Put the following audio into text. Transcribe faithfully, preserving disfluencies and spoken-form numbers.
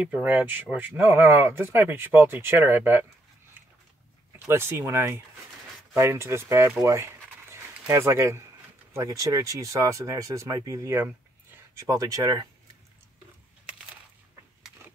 Ranch or no, no, no. This might be Chipotle cheddar, I bet. Let's see when I bite into this bad boy. It has like a like a cheddar cheese sauce in there, so this might be the um, Chipotle cheddar.